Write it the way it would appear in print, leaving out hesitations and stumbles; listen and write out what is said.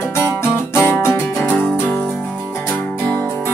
(no speech)